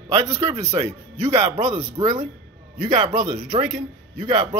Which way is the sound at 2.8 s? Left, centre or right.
Right.